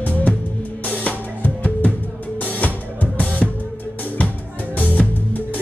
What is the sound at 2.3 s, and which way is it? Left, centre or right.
Music, left.